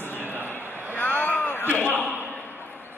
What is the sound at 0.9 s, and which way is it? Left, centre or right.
Vehicle, left.